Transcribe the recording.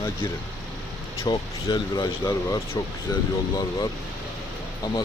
Girin. Çok güzel virajlar var, çok güzel yollar var. Ama